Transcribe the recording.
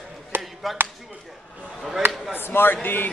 Okay, you back to two again. All right? Smart D.